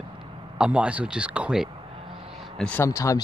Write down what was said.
I might as well just quit. And sometimes